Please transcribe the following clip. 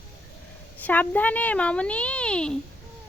সাবধানে মামুনি।